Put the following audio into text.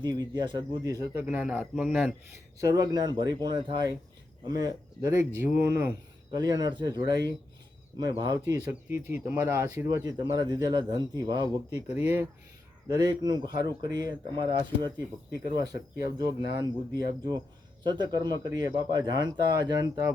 વિદ્યા, સદબુદ્ધિ, સતજ્ઞાન, આત્મજ્ઞાન, સર્વજ્ઞાન પરિપૂર્ણ થાય. અમે દરેક જીવોનો કલ્યાણ અર્થે જોડાઈ. અમે ભાવથી, શક્તિથી, તમારા આશીર્વાદથી, તમારા દીધેલા ધનથી ભાવ ભક્તિ કરીએ, દરેકનું સારું કરીએ. તમારા આશીર્વાદથી ભક્તિ કરવા શક્તિ આપજો, જ્ઞાન બુદ્ધિ આપજો, સતકર્મ કરીએ બાપા. જાણતા અજાણતા.